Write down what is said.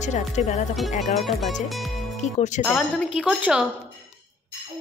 রাত্রিবেলা তখন 11টা বাজে, কি করছে বাবান তুমি কি করছো?